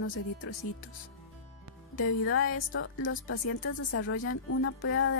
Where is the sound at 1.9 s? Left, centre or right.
Left.